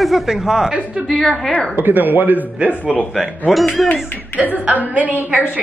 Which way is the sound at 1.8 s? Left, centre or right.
Right.